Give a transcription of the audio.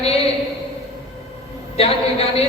त्या ठिकाणी.